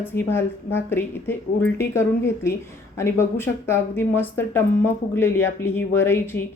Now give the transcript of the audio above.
ही भाकरी इथे उलटी करून घेतली आणि बघू शकता अगदी मस्त टम्म फुगलेली आपली ही वरईची.